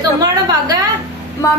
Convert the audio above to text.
तो मारो भागा।